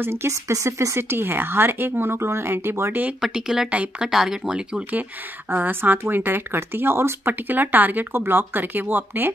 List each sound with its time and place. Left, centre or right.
0.0 s speech: right
0.3 s speech: right
3.2 s speech: centre
5.5 s speech: right